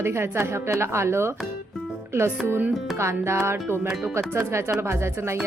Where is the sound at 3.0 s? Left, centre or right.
Right.